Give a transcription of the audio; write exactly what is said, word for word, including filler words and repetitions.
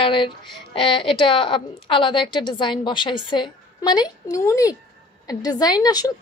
এটা আলাদা একটা ডিজাইন বসাইছে, মানে ইউনিক ডিজাইন আসলে।